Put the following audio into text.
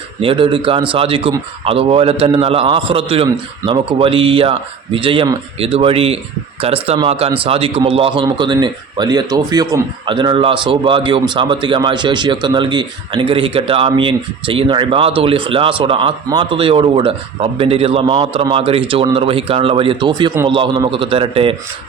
നേടിയെടുക്കാൻ സാധിക്കും. അതുപോലെ തന്നെ നല്ല ആഖിറത്തിലും നമുക്ക് വലിയ വിജയം ഇതുവഴി കരസ്ഥമാക്കാൻ സാധിക്കും. അള്ളാഹു നമുക്കതിന് വലിയ തൗഫീഖും അതിനുള്ള സൗഭാഗ്യവും സാമ്പത്തികമായ ശേഷിയൊക്കെ നൽകി അനുഗ്രഹിക്കട്ടെ. ആമീൻ. ചെയ്യുന്ന ഇബാദത്തുൽ ഇഖ്ലാസോടെ ആത്മാർത്ഥതയോടുകൂടെ റബ്ബിന്റെ റിള മാത്രം ആഗ്രഹിച്ചുകൊണ്ട് നിർവഹിക്കാനുള്ള വലിയ തൗഫീഖും അള്ളാഹു നമുക്കൊക്കെ തരട്ടെ.